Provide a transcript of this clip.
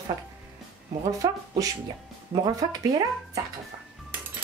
مغرفه وشوية، مغرفه كبيرة تاع قرفه.